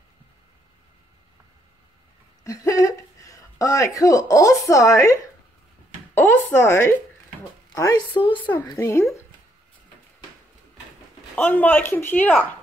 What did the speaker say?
All right, cool. Also, I saw something on my computer.